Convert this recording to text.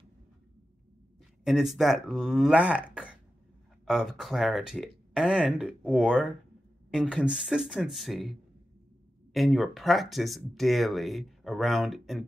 And it's that lack of clarity and or inconsistency in your practice daily around